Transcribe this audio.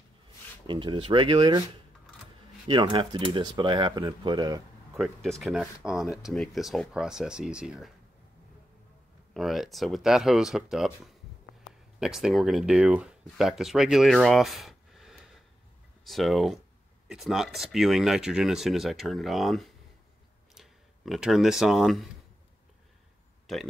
into this regulator. You don't have to do this, but I happen to put a quick disconnect on it to make this whole process easier. All right, so with that hose hooked up, next thing we're going to do is back this regulator off so it's not spewing nitrogen as soon as I turn it on. I'm going to turn this on, tighten